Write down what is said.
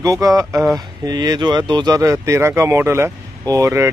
का ये जो है 2013 का मॉडल है और।